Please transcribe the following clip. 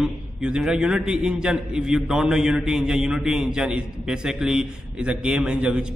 Using the Unity engine. If you don't know Unity engine, Unity engine is basically a game engine which